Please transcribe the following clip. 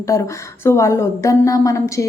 ఉంటారు. సో వాళ్ళు వద్దన్నా మనం.